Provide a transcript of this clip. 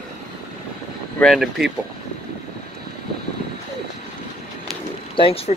Random people. Thanks for